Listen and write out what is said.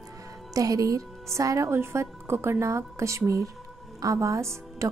तहरीर सायरा उल्फत, कोकरनाग, कश्मीर। आवाज़।